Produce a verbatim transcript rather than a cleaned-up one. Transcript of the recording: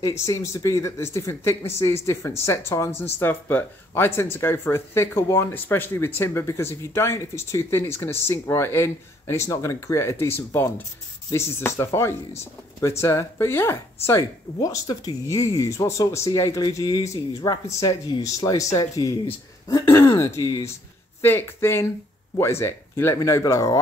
It seems to be that there's different thicknesses, different set times and stuff, but I tend to go for a thicker one, especially with timber, because if you don't, if it's too thin, it's gonna sink right in and it's not gonna create a decent bond. This is the stuff I use. But, uh, but yeah, so what stuff do you use? What sort of C A glue do you use? Do you use rapid set? Do you use slow set? Do you use, do you use thick, thin? What is it? You let me know below, all right?